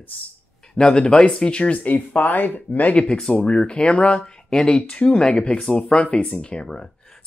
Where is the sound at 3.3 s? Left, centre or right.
Left.